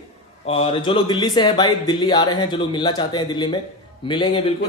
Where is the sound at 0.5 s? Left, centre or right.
Centre.